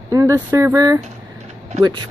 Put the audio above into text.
in the server, which